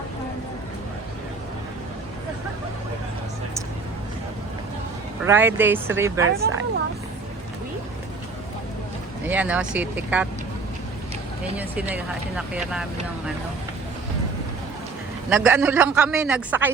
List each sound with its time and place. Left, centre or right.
5.2 s speech: centre
6.2 s speech: right
9.2 s speech: centre
11.5 s speech: centre
15.3 s speech: centre